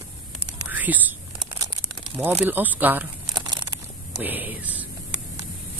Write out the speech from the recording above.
Wis. Mobil Oscar. Wis.